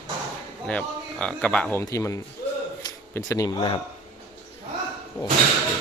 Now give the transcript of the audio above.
นะครับกระบะผมที่มัน เป็นสนิมนะครับ โอ้